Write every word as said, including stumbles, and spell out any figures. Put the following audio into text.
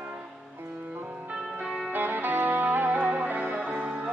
(no speech)